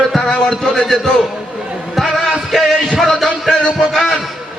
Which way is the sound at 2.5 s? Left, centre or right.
Centre.